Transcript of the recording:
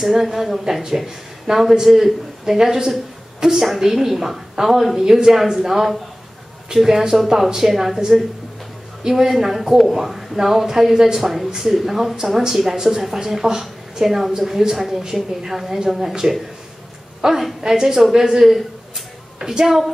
责任那种感觉，然后可是人家就是不想理你嘛，然后你又这样子，然后就跟他说抱歉啊，可是因为难过嘛，然后他又再传一次，然后早上起来的时候才发现，哦，天哪，我怎么又传简讯给他的那种感觉。OK，来这首歌是比较。